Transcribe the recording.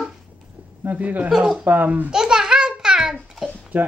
No, because you've got to help. Do the help. Jack.